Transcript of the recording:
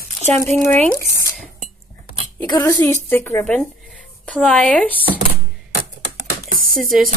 Jumping rings. You could also use thick ribbon. Pliers. Scissors.